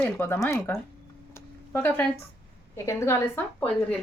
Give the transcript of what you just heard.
వెళ్ళిపోదామా ఇంకా? Okay friends, ఇక ఎందుకు ఆలస్యం, పొయ్యి దగ్గరికి.